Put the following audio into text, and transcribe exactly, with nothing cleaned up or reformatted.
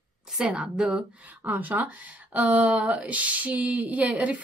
Sena, D, așa. Uh, și e.